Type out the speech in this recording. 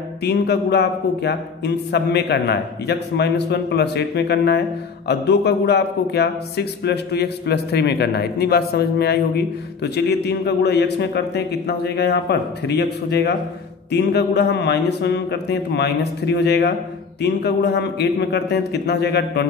3 का गुणा आपको क्या इन सब में करना है, x minus 1 plus 8 में करना है, और 2 का गुणा आपको क्या 6 plus 2x plus 3 में करना है। इतनी बात समझ में आई होगी। तो चलिए 3 का गुणा x में करते हैं, कितना हो जाएगा यहाँ पर 3x हो जाएगा। 3 का गुणा हम -1 में करते हैं तो -3 हो जाएगा। 3 का गुणा हम 8 में करते हैं तो कितना हो जाएगा?